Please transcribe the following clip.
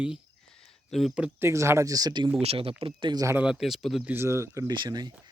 तुम्ही प्रत्येक झाडाची सेटिंग बघू शकता. प्रत्येक झाडाला त्याच पद्धतीचं कंडिशन आहे.